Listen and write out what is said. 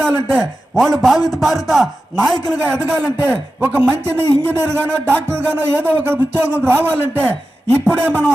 అంటే వాళ్ళు భావిత భారత నాయకులుగా ఎదగాలంటే, ఒక మంచి ఇంజనీర్ గానో డాక్టర్ గానో ఏదో ఒక ఉద్యోగం రావాలంటే ఇప్పుడే మనం.